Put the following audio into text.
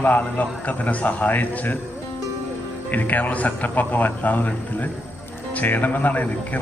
ആളുകളൊക്കെ അതിനെ സഹായിച്ച് ഇരിക്കാനുള്ള സെറ്റപ്പൊക്കെ പറ്റാവുന്ന വിധത്തിൽ ചെയ്യണമെന്നാണ് എനിക്ക്.